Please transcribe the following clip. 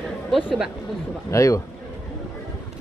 بصوا بقى، بصوا بقى. أيوه.